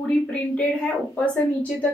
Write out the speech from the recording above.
पूरी प्रिंटेड है, ऊपर से नीचे तक।